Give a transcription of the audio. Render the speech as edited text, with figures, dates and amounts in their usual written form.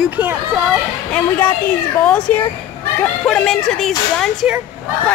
You can't tell. And we got these balls here. Put them into these guns here.